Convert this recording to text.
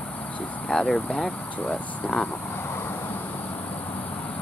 She's got her back to us now.